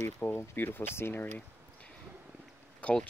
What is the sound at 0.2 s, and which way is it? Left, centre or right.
Speech, left.